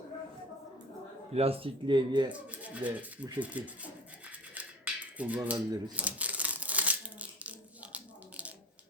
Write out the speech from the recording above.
Plastik levye de bu şekil kullanabiliriz.